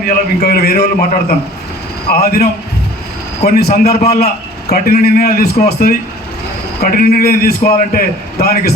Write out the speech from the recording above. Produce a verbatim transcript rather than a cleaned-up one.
ఇలా ఇంకా వేరే వాళ్ళు మాట్లాడతాను. ఆ దినం కొన్ని సందర్భాల్లో కఠిన నిర్ణయాలు తీసుకోవస్తుంది. కఠిన నిర్ణయం తీసుకోవాలంటే దానికి.